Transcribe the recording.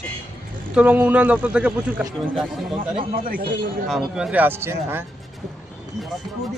উত্তরবঙ্গ উন্নয়ন দপ্তর থেকে প্রচুর। হ্যাঁ, মুখ্যমন্ত্রী আসছেন, হ্যাঁ।